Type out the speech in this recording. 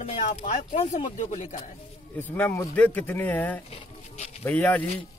में आप आए, कौन से मुद्दे को लेकर आए? इसमें मुद्दे कितने हैं भैया जी?